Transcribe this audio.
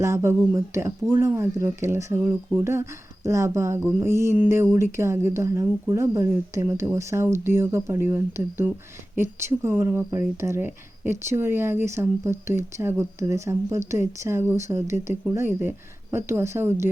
ಲಾಭವು ಮತ್ತು ಅಪೂರ್ಣವಾಗಿರೋ ಕೆಲಸಗಳು ಕೂಡ ಲಾಭ ಈ ಹಿಂದೆ ಹೂಡಿಕೆ ಆಗಿದ್ದ ಹಣವೂ ಕೂಡ ಬೆಳೆಯುತ್ತೆ. ಮತ್ತು ಹೊಸ ಉದ್ಯೋಗ ಪಡೆಯುವಂಥದ್ದು, ಹೆಚ್ಚು ಗೌರವ ಪಡೀತಾರೆ. ಹೆಚ್ಚುವರಿಯಾಗಿ ಸಂಪತ್ತು ಹೆಚ್ಚಾಗುತ್ತದೆ. ಸಂಪತ್ತು ಹೆಚ್ಚಾಗುವ ಸಾಧ್ಯತೆ ಕೂಡ ಇದೆ ಮತ್ತು ಹೊಸ ಉದ್ಯೋಗ.